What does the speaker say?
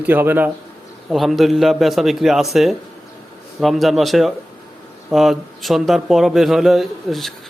কি হবে না। আলহামদুলিল্লাহ বেচা বিক্রি আছে। রমজান মাসে সন্ধ্যার পরও বের হলে।